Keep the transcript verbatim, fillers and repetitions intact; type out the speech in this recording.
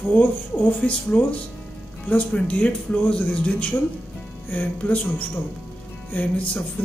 Four office floors plus twenty-eight floors residential and plus rooftop, and it's a free.